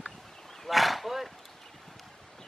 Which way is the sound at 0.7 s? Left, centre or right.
Centre.